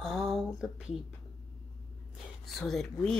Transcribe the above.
All the people, so that we